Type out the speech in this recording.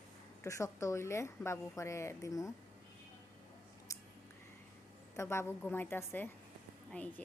একটু শক্ত হইলে বাবু পরে দিমু। তো বাবু ঘুমাইতাছে, এই যে।